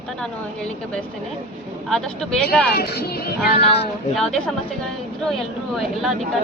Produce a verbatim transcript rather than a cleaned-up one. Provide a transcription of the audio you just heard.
ಅಂತ ನಾನು ಹೇಳಲಿಕ್ಕೆ ಬಯಸ್ತೇನೆ. ಆದಷ್ಟು ಬೇಗ ಆ, ನಾವು ಯಾವುದೇ ಸಮಸ್ಯೆಗಳಿದ್ರೂ ಎಲ್ಲರೂ ಎಲ್ಲ ಅಧಿಕಾರಿ.